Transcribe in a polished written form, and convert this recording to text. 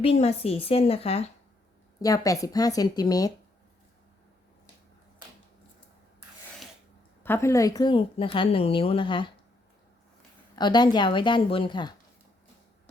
บิ้นมา4เส้นนะคะ ยาว 85 เซนติเมตร พับให้เลยครึ่งนะคะ1นิ้วนะคะ เอาด้านยาวไว้ด้านบนค่ะ